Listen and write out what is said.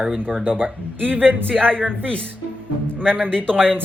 Darwin Cordova, even si Iron Fist na nandito ngayon.